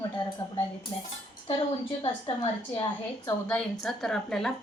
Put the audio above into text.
Metre कपडा घेतला आहे. तर उंची कस्टमरची आहे 14 इंच, तर आपल्याला.